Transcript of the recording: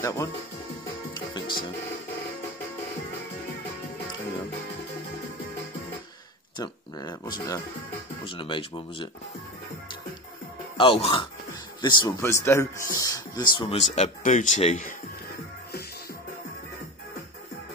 That one? I think so. Yeah. It wasn't a major one, was it? Oh, this one was though. This one was a booty.